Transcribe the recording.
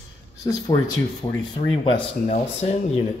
This is 4243 West Nelson, Unit